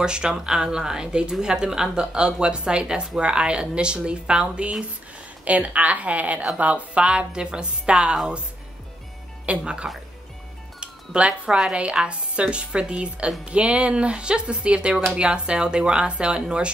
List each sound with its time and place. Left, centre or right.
0.0 s speech: centre
9.5 s speech: right
10.8 s music: right
11.7 s speech: right